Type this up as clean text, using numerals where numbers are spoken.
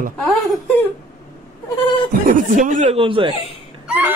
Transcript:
समझ रहा कौन सा है?